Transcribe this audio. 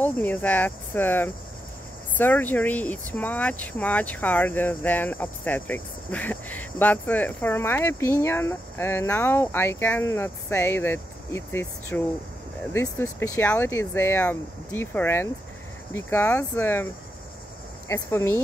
Told me that surgery is much, much harder than obstetrics. But for my opinion, now I cannot say that it is true. These two specialities, they are different because as for me,